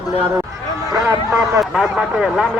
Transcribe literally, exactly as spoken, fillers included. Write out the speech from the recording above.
জনাব মোহাম্মদ মাঝ মাঠে।